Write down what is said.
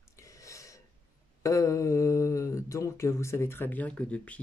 Donc, vous savez très bien que depuis